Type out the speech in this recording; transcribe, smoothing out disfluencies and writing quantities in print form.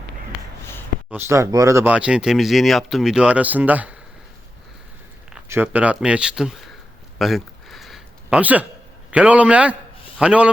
Dostlar, bu arada bahçenin temizliğini yaptım video arasında. Çöpleri atmaya çıktım. Bakın. Bamsı gel oğlum lan. Hani oğlum?